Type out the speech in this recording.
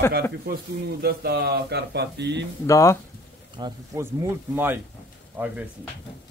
Dacă ar fi fost unul de ăsta carpatin, Da. Ar fi fost mult mai agresiv.